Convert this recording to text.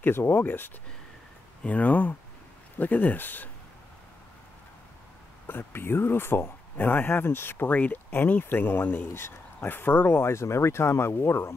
It's August, you know? Look at this. They're beautiful. And I haven't sprayed anything on these. I fertilize them every time I water them.